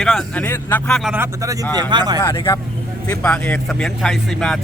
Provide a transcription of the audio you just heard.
ก็อันนี้นักพากย์เรานะครับแต่จะได้ยินเสียงพากย์หน่อย สวัสดีครับที่ปากเอกเสมียนชัยสิมา